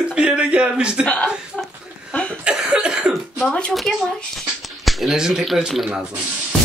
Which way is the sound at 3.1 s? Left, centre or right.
Centre.